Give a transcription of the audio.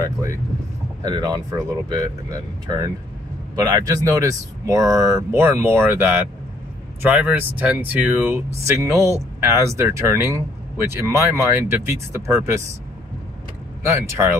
Correctly. Headed on for a little bit and then turned. But I've just noticed more and more that drivers tend to signal as they're turning, which in my mind defeats the purpose, not entirely.